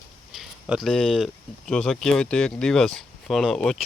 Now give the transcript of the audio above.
એટલે જો શક્ય હોય તો એક દિવસ પણ ઓછું.